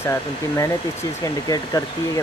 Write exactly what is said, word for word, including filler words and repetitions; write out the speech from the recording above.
साथ। उनकी मेहनत इस चीज़ का इंडिकेट करती है कि।